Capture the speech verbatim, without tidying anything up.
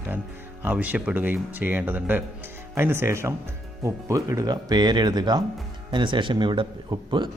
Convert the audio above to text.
ആവശ്യപ്പെടുകയും ചെയ്യേണ്ടതുണ്ട്. അതിനുശേഷം ഒപ്പ് ഇടുക, പേരെഴുതുക. അതിനുശേഷം ഇവിടെ ഒപ്പ്.